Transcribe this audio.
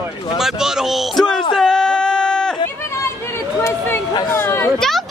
My butthole. Twisted! Even I did a twisting, come on. Don't